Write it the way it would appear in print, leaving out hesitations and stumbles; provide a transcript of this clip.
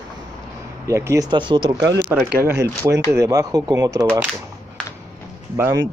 Y aquí está su otro cable para que hagas el puente de bajo con otro bajo. Van